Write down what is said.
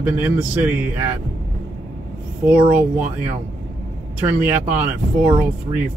Been in the city at 4:01, you know, turn the app on at 4:03,